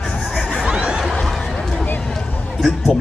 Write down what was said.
ผม